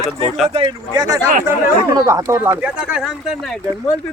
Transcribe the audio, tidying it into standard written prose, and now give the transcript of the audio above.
बोटा. हातावर लागलं. काय सांगता नाही.